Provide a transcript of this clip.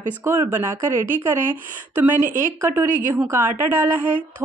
इसको बनाकर रेडी करें। तो मैंने एक कटोरी गेहूं का आटा डाला है।